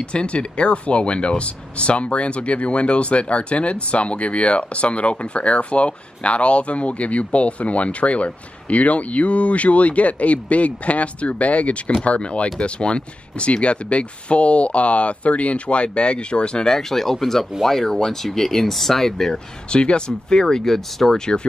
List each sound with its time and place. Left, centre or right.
0.0 s speech: left
16.9 s speech: centre
19.3 s speech: left; by 21.2 s centre